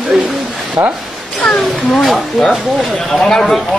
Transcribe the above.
হা? মই। কাৰ বৌ?